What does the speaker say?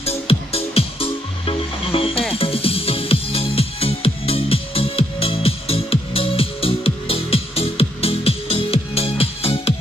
Ok.